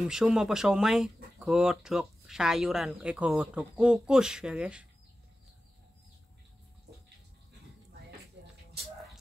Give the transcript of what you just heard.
Dimsum apa somai, godhog sayuran, godhog kukus ya guys.